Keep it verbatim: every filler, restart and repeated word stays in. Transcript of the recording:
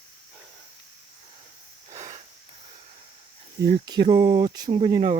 일 킬로미터 충분히 나가.